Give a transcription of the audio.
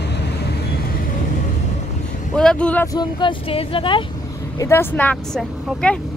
उधर दूल्हा दुल्हन का स्टेज लगा है, इधर स्नैक्स है। ओके।